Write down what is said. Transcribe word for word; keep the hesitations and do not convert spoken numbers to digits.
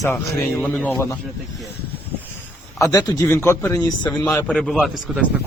Ця хрень ламінована. Вже таке. А де тоді він код перенісся? Він має перебиватись кудись на.